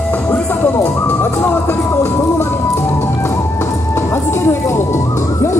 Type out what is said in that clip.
ふるさとの街の明かりと人の波、弾ける笑顔。